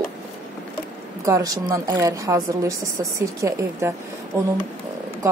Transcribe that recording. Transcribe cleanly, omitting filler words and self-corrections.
Qarışımdan əgər hazırlayırsınızsa sirkə evdə onun.